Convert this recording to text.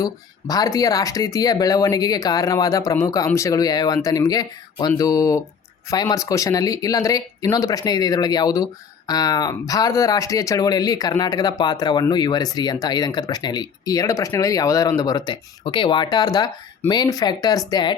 ಭಾರತೀಯ ರಾಷ್ಟ್ರೀಯತೆಯ ಬೆಳವಣಿಗೆಗೆ ಕಾರಣವಾದ ಪ್ರಮುಖ ಅಂಶಗಳು ಯಾವ್ಯಾವ ಅಂತ ನಿಮಗೆ ಒಂದು 5 ಮಾರ್ಕ್ಸ್ ಕ್ವಶನಲ್ಲಿ, ಇಲ್ಲಾಂದರೆ ಇನ್ನೊಂದು ಪ್ರಶ್ನೆ ಇದೆ ಇದರೊಳಗೆ. ಯಾವುದು? ಭಾರತದ ರಾಷ್ಟ್ರೀಯ ಚಳವಳಿಯಲ್ಲಿ ಕರ್ನಾಟಕದ ಪಾತ್ರವನ್ನು ವಿವರಿಸ್ರಿ ಅಂತ 5 ಅಂಕದ ಪ್ರಶ್ನೆಯಲ್ಲಿ. ಈ ಎರಡು ಪ್ರಶ್ನೆಗಳಲ್ಲಿ ಯಾವುದಾದ್ರು ಒಂದು ಬರುತ್ತೆ. Okay, what are the main factors that